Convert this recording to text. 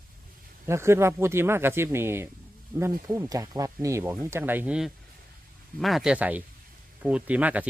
แล้วคิดว่าผู้ที่มากระซิบนี่มันภูมิจากวัดนี่บอกถึงจังใดฮือ มาแต่ใส ผู้ที่มากระซิบ